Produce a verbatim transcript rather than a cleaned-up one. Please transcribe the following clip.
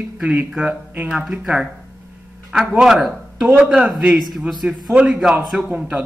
Clica em aplicar. Agora, toda vez que você for ligar o seu computador,